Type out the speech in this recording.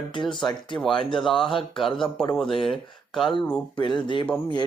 இவற்றில் சக்தி வாய்ந்ததாக கருதப்படுவது கல் உப்பில் தீபம்.